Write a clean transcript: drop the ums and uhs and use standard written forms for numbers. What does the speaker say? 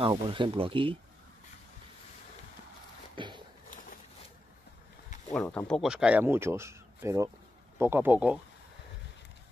Por ejemplo, aquí. Bueno, tampoco es que haya muchos, pero poco a poco.